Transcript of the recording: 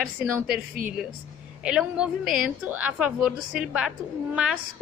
E não ter filhos. Ele é um movimento a favor do celibato masculino.